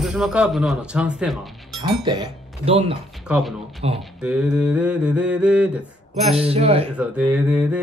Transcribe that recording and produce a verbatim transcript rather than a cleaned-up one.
広島カープのあのチャンステーマ。ちゃんてどんなん？カープの。うん。ででででででです。わっしょい。そう、ででで。